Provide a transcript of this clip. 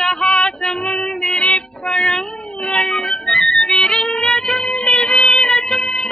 ഹാസമുന്തിരിപ്പഴങ്ങൾ വിരിഞ്ഞ ചുണ്ടിൽ വീണ.